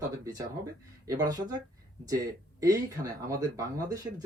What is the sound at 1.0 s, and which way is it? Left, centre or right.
Speech, centre.